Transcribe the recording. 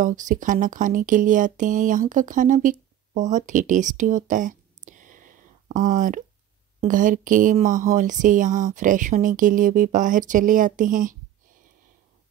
शौक से खाना खाने के लिए आते हैं। यहाँ का खाना भी बहुत ही टेस्टी होता है और घर के माहौल से यहाँ फ्रेश होने के लिए भी बाहर चले आते हैं।